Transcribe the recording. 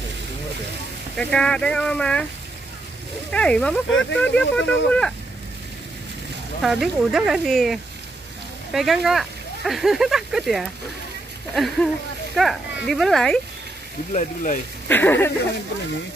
Kakak, tengok mama. Hei, mama foto, dia foto pula. Habis udah nggak sih? Pegang, Kak. Takut ya? Kak, dibelai? Dibelai, dibelai.